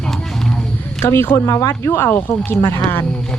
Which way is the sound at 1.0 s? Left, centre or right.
Left.